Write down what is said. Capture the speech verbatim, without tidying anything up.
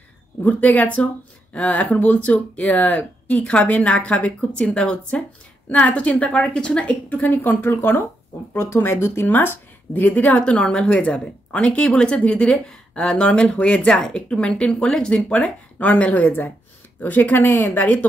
ঘুরতে গেছো, এখন বলছো কি খাবে না খাবে, খুব চিন্তা হচ্ছে। না, এত চিন্তা করার কিছু না, একটুখানি কন্ট্রোল করো প্রথম দু তিন মাস, ধীরে ধীরে হয়তো নর্মাল হয়ে যাবে। অনেকেই বলেছে ধীরে ধীরে নর্মাল হয়ে যায়, একটু মেনটেন করলে কিছুদিন পরে নর্মাল হয়ে যায়। তো সেখানে দাঁড়িয়ে।